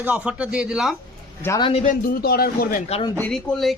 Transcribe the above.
অফারটা দিয়ে দিলাম, যারা নেবেন দ্রুত অর্ডার করবেন, কারণ দেরি করলে।